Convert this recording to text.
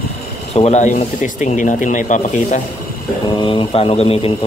So wala yung nagtitesting, hindi natin maipapakita kung paano gamitin to.